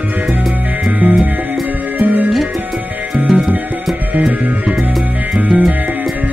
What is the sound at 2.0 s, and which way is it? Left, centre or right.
Music, right.